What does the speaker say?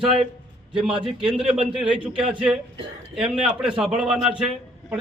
સાહેબ જે માજી કેન્દ્રીય મંત્રી રહી ચૂક્યા છે, એમને આપણે સાંભળવાના છે. પણ